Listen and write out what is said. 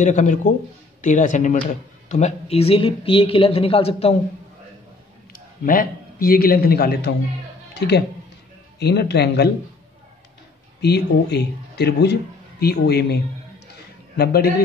रखा मेरे को 13 सेंटीमीटर, तो मैं इजीली PA की लेंथ निकाल सकता हूँ। मैं PA की लेंथ निकाल लेता हूँ, ठीक है। In triangle POA, त्रिभुज POA में 90 डिग्री।